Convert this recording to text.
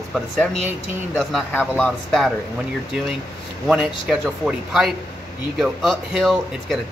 But a 7018 does not have a lot of spatter. And when you're doing 1-inch Schedule 40 pipe, you go uphill, it's gonna